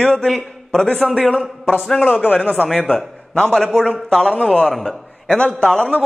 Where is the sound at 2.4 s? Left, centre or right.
Right.